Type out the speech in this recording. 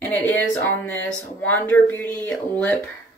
And it is on this Wander Beauty Lip